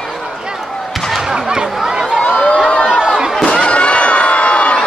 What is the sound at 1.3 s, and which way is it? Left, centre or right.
Chatter, right.